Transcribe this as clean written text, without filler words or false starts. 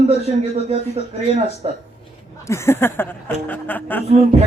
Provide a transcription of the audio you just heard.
दर्शन घेतो तेव्हा तिथं क्रेन असतात, उचलून.